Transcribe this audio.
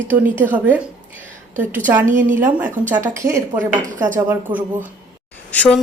তো নিতে হবে, তো একটু চা নিয়ে নিলাম। এখন চাটা খেয়ে এরপরে বাকি কাজ আবার করব।